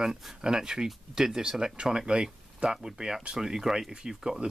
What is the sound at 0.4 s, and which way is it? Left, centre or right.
Speech, centre.